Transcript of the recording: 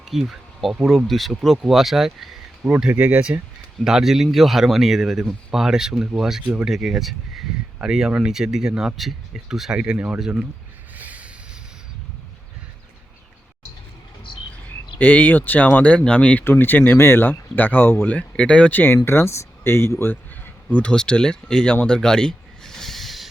কি অপরূপ দৃশ্য, পুরো কুয়াশায় পুরো ঢেকে গেছে। দার্জিলিংকেও হার মানিয়ে দেবে। দেখুন পাহাড়ের সঙ্গে কুয়াশা কীভাবে ঢেকে গেছে। আর এই আমরা নিচের দিকে নামছি একটু সাইডে নেওয়ার জন্য। এই হচ্ছে আমাদের, আমি একটু নিচে নেমে এলাম দেখাবো বলে। এটাই হচ্ছে এন্ট্রান্স এই ইউথ হোস্টেলের। এই আমাদের গাড়ি।